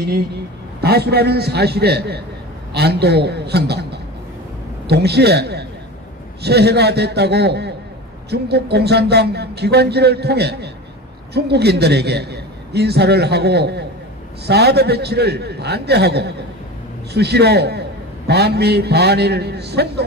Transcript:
다수라는 사실에 안도한다. 동시에 새해가 됐다고 중국 공산당 기관지를 통해 중국인들에게 인사를 하고 사드 배치를 반대하고 수시로 반미 반일 선동.